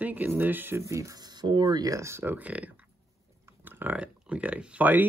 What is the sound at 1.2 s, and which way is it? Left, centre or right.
Speech, right.